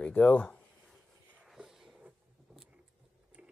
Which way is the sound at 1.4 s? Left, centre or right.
Centre.